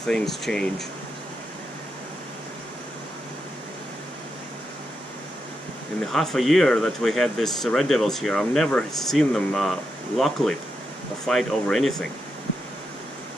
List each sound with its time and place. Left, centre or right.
0.0 s speech: centre
6.1 s speech: centre